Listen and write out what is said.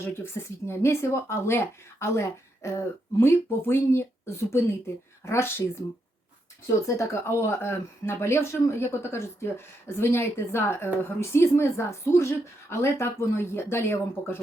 Всесвітнє месиво, але ми повинні зупинити рашизм. Все, це так о наболевшем, як ото кажуть, звиняйте за русізми, за суржик, але так воно є. Далі я вам покажу.